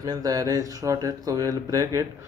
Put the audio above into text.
Means the array is sorted, so we will break it.